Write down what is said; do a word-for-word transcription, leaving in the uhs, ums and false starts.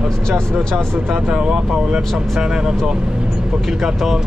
Od czasu do czasu tata łapał lepszą cenę, no to po kilka ton.